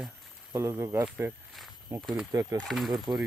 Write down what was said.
ফলজ গাছের মুখরিত একটা সুন্দর পরিবেশ।